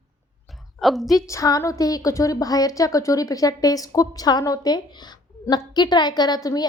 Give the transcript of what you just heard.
अगदी छान होते ही कचोरी, बाहेरच्या कचोरीपेक्षा टेस्ट खूप छान होते. नक्की ट्राय करा तुम्ही.